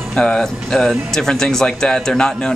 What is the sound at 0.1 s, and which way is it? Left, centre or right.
Speech, centre.